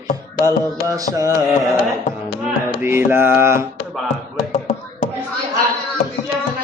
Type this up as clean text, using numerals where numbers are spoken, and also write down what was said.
ভালোবাসার দাম ন দিলা।